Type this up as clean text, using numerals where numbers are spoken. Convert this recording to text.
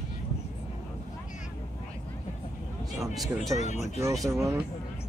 So I'm just going to tell you what drills they're running.